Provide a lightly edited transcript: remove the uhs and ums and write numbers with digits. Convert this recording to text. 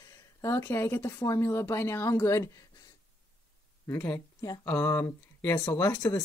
Okay, I get the formula by now. I'm good. Okay. Yeah. Yeah, so Last of the